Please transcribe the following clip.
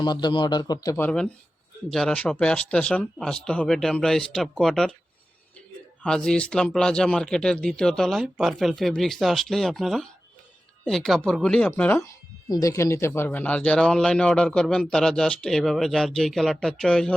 মাধ্যমে অর্ডার করতে পারবেন। যারা শপে আসতে চান, আসতে হবে ডেমরা স্টাফ কোয়ার্টার, হাজি ইসলাম প্লাজা মার্কেটের দ্বিতীয় তলায় পার্পেল ফেব্রিক্সে আসলেই আপনারা এই কাপড়গুলি আপনারা দেখে নিতে পারবেন। আর যারা অনলাইনে অর্ডার করবেন, তারা জাস্ট এইভাবে যার যেই কালারটা চয়েস।